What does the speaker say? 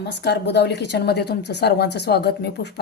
नमस्कार, बुधावली किचनमध्ये तुमचं सर्वांचं स्वागत. मी पुष्पा.